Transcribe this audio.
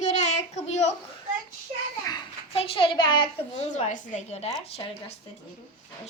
Göre ayakkabı yok. Tek şöyle bir ayakkabımız var size göre. Şöyle göstereyim.